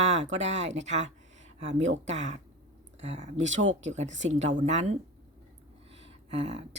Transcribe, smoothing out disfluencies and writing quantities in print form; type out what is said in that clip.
ก็ได้นะคะ มีโอกาส มีโชคเกี่ยวกับสิ่งเหล่านั้น